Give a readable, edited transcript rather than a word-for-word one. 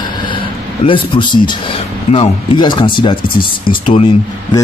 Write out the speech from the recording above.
Let's proceed. Now you guys can see that it is installing.